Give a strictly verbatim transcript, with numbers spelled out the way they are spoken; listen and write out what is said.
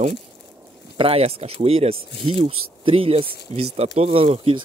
Praias, cachoeiras, rios, trilhas, visitar todas as orquídeas.